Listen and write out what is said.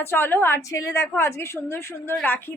চলো, আর ছেলে দেখো আজকে সুন্দর সুন্দর রাখি।